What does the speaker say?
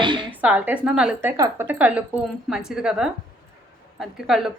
Salt వేసినా నలుగుతాయి, కాకపోతే కళ్ళుప్పు మంచిది కదా, అందుకే కళ్ళుప్పు.